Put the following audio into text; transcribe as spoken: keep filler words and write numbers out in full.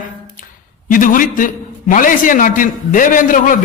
இது குறித்து மலேசிய நாட்டின் தேவேந்திரகுல.